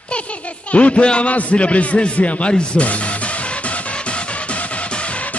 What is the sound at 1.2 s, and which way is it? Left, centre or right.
Speech, left.